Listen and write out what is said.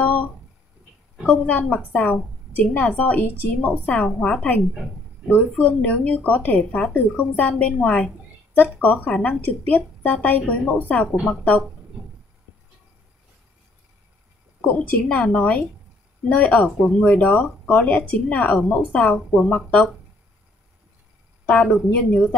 Không gian mặc sào chính là do ý chí mẫu sào hóa thành, đối phương nếu như có thể phá từ không gian bên ngoài, rất có khả năng trực tiếp ra tay với mẫu sào của Mặc tộc. Cũng chính là nói, nơi ở của người đó có lẽ chính là ở mẫu sào của Mặc tộc. Ta đột nhiên nhớ ra.